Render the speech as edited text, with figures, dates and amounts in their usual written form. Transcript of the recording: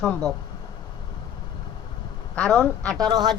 সম্ভব, কারণ 18,000।